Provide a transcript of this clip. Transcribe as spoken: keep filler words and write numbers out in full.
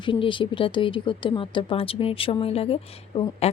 Tiffin রেসিপিটা তৈরি করতে মাত্র পাঁচ মিনিট সময় লাগে এবং এক।